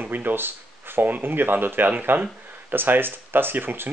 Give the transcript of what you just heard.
Windows Phone umgewandelt werden kann. Das heißt, das hier funktioniert.